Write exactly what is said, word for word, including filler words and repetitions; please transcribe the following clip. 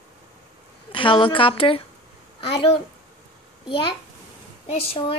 Helicopter? I don't yet. Sure.